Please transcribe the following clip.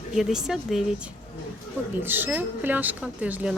59. Побільше пляшка, теж для